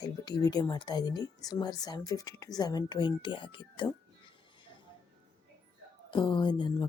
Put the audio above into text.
ಹೇಳ್ಬಿಟ್ಟು ಈ ವಿಡಿಯೋ ಮಾಡ್ತಾಯಿದ್ದೀನಿ. ಸುಮಾರು 750 to 720 ಆಗಿತ್ತು. ನನ್ನ.